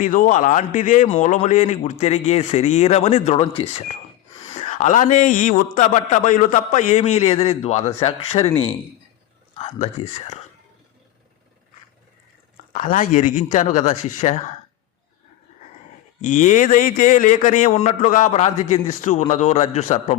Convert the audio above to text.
అలాంటిదే మూలము లేని గుర్తెరిగే శరీరమని దృఢం చేశారు. అలానే ఈ ఉత్తబట్ట బయలు తప్ప ఏమీ లేదని ద్వాదశాక్షరిని అందజేశారు. అలా ఎరిగించాను కదా శిష్య. ఏదైతే లేకనే ఉన్నట్లుగా భ్రాంతి చెందిస్తూ ఉన్నదో రజ్జు సర్పం.